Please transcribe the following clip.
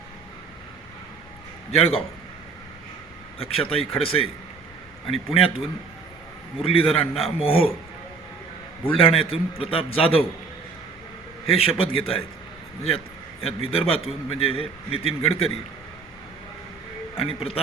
जळगाव रक्षाताई खडसे आणि पुण्यातून मुरलीधरांना मोहोळ, बुलढाण्यातून प्रताप जाधव हे शपथ घेत आहेत. म्हणजे यात विदर्भातून म्हणजे नितीन गडकरी आणि प्रताप.